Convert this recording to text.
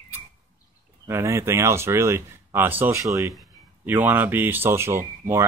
Than anything else, really. Socially, you want to be social, more.